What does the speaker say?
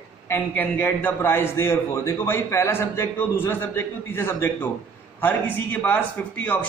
and can get the prize therefore. देखो भाई, पहला सब्जेक्ट हो, दूसरा सब्जेक्ट हो, तीसरा सब्जेक्ट हो, हर किसी के पास 50 ऑप्शन।